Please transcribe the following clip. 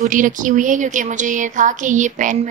छोटी रखी हुई है क्योंकि मुझे ये था कि ये पेन।